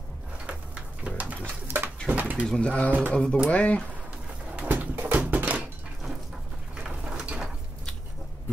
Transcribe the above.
Go ahead and just try to get these ones out of the way.